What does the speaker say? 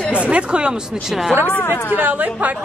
Bisiklet koyuyor musun içine? Burada bisiklet kiralayıp parkta.